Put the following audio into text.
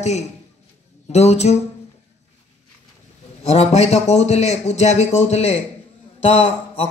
ଦଉଛୁ। ରବି ଭାଇ ତ କହୁଥିଲେ, ପୂଜା ବି କହୁଥିଲେ ତ।